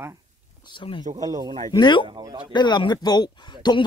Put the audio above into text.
Sau này nếu đây là nghịch vụ thuận.